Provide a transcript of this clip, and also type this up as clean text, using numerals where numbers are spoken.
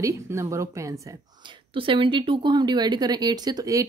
Number of pens है। तो 72 को हम डिवाइड करें 8 से, तो 8।